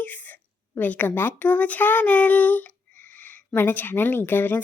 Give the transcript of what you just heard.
Welcome back to our channel. మన ఛానల్ని ఇంకా ఎవరైనా